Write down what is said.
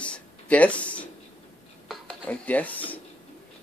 This, like this.